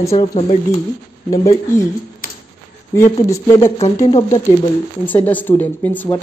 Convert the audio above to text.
Answer of number D. Number E, we have to display the content of the table inside the student, means what.